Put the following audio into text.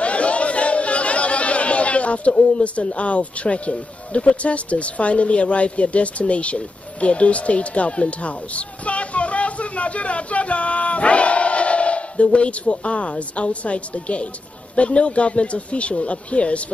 After almost an hour of trekking, the protesters finally arrived their destination, the Edo State Government House. They wait for hours outside the gate, but no government official appears for